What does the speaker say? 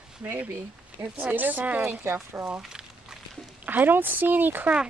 Maybe. It is pink after all. I don't see any cracks.